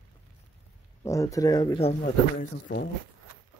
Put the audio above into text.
Today I'll be talking about the rise and fall.